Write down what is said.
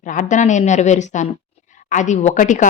ప్రార్థన నేను నెరవేరుస్తాను. అది ఒకటి.